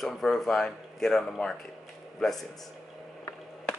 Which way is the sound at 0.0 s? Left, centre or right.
Centre.